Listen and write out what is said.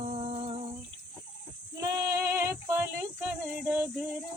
मैं पलकन डगर।